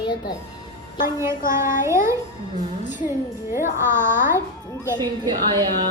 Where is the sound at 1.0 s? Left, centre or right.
Centre.